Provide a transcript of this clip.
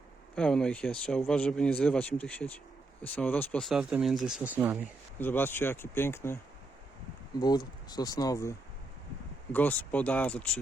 Pełno ich jest. Trzeba uważać, żeby nie zrywać im tych sieci. Są rozpostarte między sosnami. Zobaczcie, jaki piękny bór sosnowy. Gospodarczy.